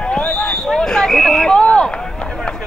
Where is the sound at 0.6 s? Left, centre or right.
Centre.